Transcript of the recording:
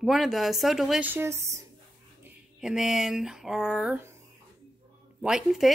One of the So Delicious, and then our Light and Fit.